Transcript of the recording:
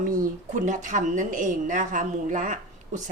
มีคุณธรรมนั่นเองนะคะมูละอุตส